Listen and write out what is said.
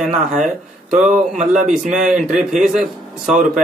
लेना है तो मतलब इसमें एंट्री फीस 100 रुपये।